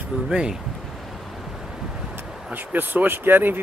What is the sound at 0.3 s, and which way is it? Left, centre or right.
Speech, centre.